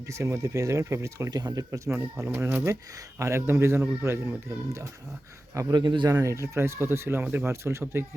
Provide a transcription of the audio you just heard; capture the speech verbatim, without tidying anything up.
ফেব্রিক্সের মধ্যে পেয়ে যাবেন। Fabrics quality hundred percent অনেক ভালো মানের হবে আর একদম রিজনেবল প্রাইসের মধ্যে হবে। আপনারা কিন্তু জানেন এটার প্রাইস কত ছিল আমাদের ভার্চুয়াল শপ থেকে।